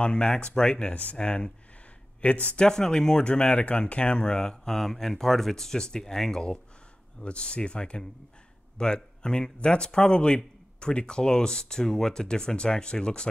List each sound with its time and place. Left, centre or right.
0.0 s a man's voice: left
2.6 s speech: centre
3.3 s speech: left; by 6.4 s centre
7.2 s a man's voice: left